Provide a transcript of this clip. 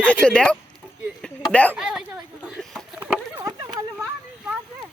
তো দাও দাও।